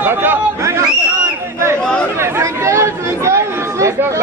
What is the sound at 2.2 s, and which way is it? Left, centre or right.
Chatter, right.